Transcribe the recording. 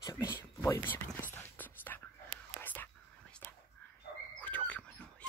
Все, мы боимся 15 Basta, basta, basta.